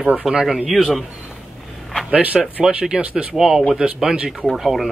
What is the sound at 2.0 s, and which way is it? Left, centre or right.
Speech, right.